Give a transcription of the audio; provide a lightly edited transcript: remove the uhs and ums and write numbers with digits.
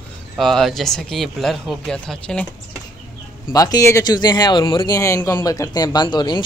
जैसा कि ये ब्लर हो गया था। चलें, बाकी ये जो चूज़े हैं और मुर्गे हैं इनको हम करते हैं बंद और इन।